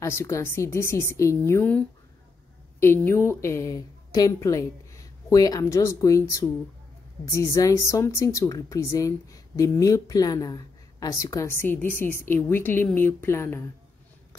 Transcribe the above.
As you can see, this is a new template where I'm just going to design something to represent the meal planner. As you can see, this is a weekly meal planner.